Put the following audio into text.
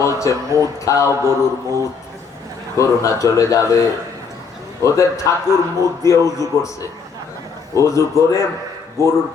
বলছে মুদ খাও, গরুর মুদ, করোনা চলে যাবে। ওদের ঠাকুর মুদ দিয়ে উজু করছে, উজু করে গরুর।